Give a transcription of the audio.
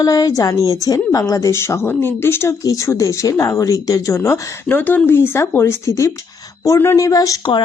জানিয়েছেন, বাংলাদেশ সহ নির্দিষ্ট কিছু দেশের নাগরিকদের জন্য নতুন ভিসা পরিস্থিতি পুনর্নিবাস করা।